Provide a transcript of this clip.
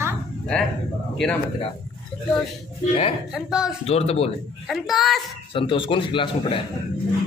हैं? क्या नाम है तेरा? संतोष। हैं? संतोष। जोर तो बोले। संतोष। संतोष कौन सी क्लास में पढ़ा है?